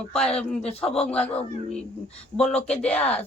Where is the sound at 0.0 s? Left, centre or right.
Centre.